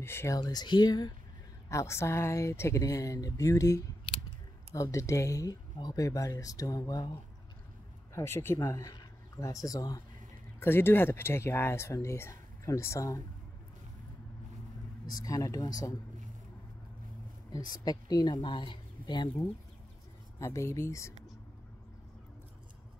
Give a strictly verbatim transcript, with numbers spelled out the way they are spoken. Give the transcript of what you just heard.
Michelle is here outside taking in the beauty of the day. I hope everybody is doing well. Probably should keep my glasses on because you do have to protect your eyes from these, from the sun. Just kind of doing some inspecting of my bamboo, my babies.